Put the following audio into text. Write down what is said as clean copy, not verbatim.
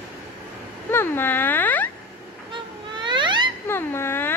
Mamma, mamma.